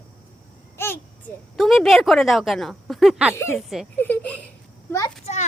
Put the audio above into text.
এই যে। তুমি বের করে দাও কেন? হাঁটতেছে। বাচ্চা।